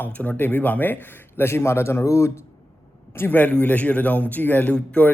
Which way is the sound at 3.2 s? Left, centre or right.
Left.